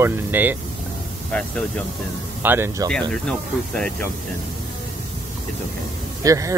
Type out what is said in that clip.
According to Nate. But I still jumped in. I didn't jump in. Damn, there's no proof that I jumped in. It's okay. Your hair.